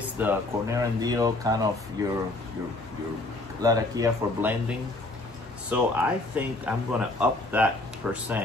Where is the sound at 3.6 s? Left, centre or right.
Centre.